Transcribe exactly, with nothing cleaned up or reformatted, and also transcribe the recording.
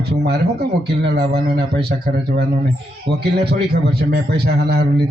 છું, મારે શું કામ વકીલને લાવવાનું ને પૈસા ખર્ચવાનું ને? વકીલને થોડી ખબર છે મેં પૈસા હાના હારું લીધા.